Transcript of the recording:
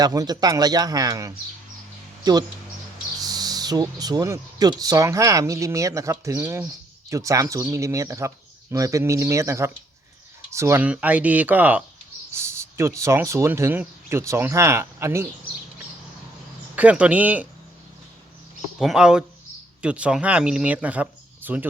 ผมจะตั้งระยะห่าง จุด0.25มิลลิเมตรนะครับ ถึงจุด30มิลลิเมตรนะครับ หน่วยเป็นมิลลิเมตรนะครับ ส่วน ID ก็จุด20ถึงจุด25อันนี้ เครื่องตัวนี้ ผมเอาจุด25มิลลิเมตรนะครับ